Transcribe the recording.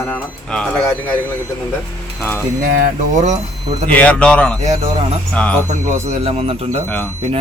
നല്ല കാറ്റും കാര്യങ്ങളും കിട്ടുന്നുണ്ട്. പിന്നെ ഡോറ് ഇവിടുത്തെ എയർ ഡോറാണ്. എയർ ഡോറാണ്. ഓപ്പൺ ക്ലോസ് ഇതെല്ലാം വന്നിട്ടുണ്ട്. പിന്നെ.